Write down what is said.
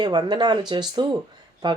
వందనాలు చేస్తూ.